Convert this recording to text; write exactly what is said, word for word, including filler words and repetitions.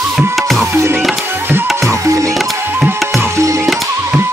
Talk to me. Talk to me. Talk to me.